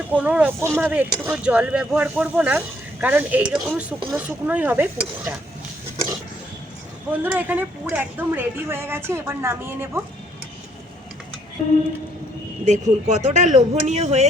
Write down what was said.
কোনো রকমভাবে একটুকু জল ব্যবহার করব না, কারণ এইরকম শুকনো শুকনোই হবে পুরটা। বন্ধুরা, এখানে পুর একদম রেডি হয়ে গেছে, এবার নামিয়ে নেব। দেখুন কতটা লোভনীয় হয়ে।